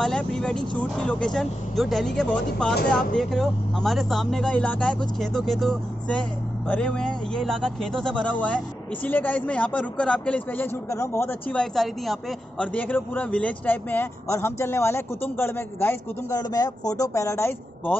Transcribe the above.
वाले हैं pre wedding shoot की लोकेशन जो दिल्ली के बहुत ही पास है। आप देख रहे हो हमारे सामने का इलाका है, कुछ खेतों खेतों से भरे हुए हैं, ये इलाका खेतों से भरा हुआ है। इसीलिए गाइस मैं यहाँ पर रुककर आपके लिए स्पेशल शूट कर रहा हूँ। बहुत अच्छी वाइब्स आ रही थी यहाँ पे और देख रहे हो पूरा विलेज टाइप में है। और हम चलने वाले हैं कुतुबगढ़ में। गाइस कुतुबगढ़ में है फोटो पैराडाइज, बहुत।